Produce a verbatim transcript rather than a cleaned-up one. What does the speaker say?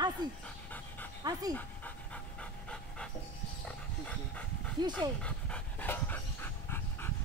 Asi. Asi. Yushe.